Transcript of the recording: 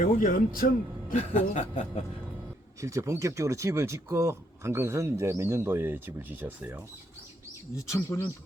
계곡이 엄청 깊고. 실제 본격적으로 집을 짓고 한 것은 이제 몇 년도에 집을 지셨어요? 2009년도.